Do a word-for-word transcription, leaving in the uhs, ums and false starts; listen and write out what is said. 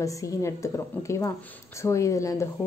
சின்னு எடுத்துக்கிறோம், ஓகேவா? ஸோ இதில் இந்த.